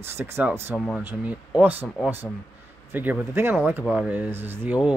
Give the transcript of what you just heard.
It sticks out so much. I mean, awesome, awesome figure. But the thing I don't like about it is the old